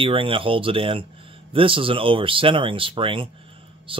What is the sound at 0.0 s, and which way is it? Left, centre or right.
Speech, right.